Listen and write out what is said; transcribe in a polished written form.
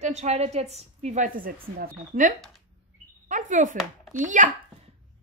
Entscheidet jetzt, wie weit du setzen darfst. Nimm und würfel. Ja!